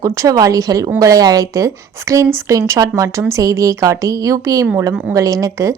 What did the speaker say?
குற்றவாளிகள் உங்களை அழைத்து ஸ்கிரீன்ஷாட் மற்றும் செய்தியை காட்டி UPI மூலம் உங்கள் எண்ணுக்கு.